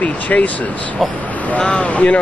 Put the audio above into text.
Chases. Oh. You know.